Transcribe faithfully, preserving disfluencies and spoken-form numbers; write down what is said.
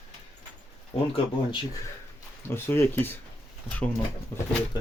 Он кабанчик. Ось якийсь. А що воно? Ось якась.